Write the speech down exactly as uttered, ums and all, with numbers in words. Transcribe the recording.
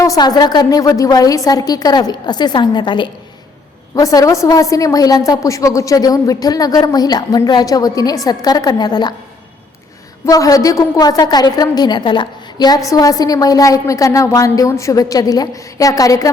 साजरा करणे व दिवाळी सारखी करावी असे सांगण्यात आले व सर्व सुहासिनी महिलांचा पुष्पगुच्छ देऊन विठ्ठलनगर महिला मंडळाच्या वतीने सत्कार करण्यात आला व हळदी कुंकवाचा कार्यक्रम घेण्यात आला. यात सुहासिनी महिला एकमेकांना वाण देऊन शुभेच्छा दिल्या. या कार्यक्रम.